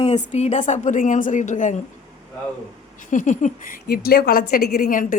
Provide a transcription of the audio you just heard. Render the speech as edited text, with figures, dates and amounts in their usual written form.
ஸ்பீடாக சாப்பிட்றீங்கன்னு சொல்லிட்டு இருக்காங்க. இட்லியே குழச்சி அடிக்கிறீங்கன்ட்டு.